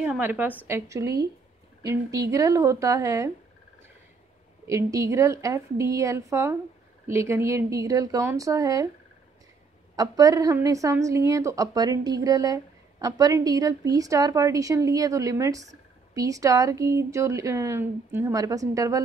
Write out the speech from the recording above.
हमारे पास actually integral होता है integral F D alpha, लेकिन ये इंटीग्रल कौन सा है? अपर हमने सम्स लिए हैं तो अपर इंटीग्रल है। Upper integral P star partition ली है तो limits P star की जो हमारे पास इंटरवल।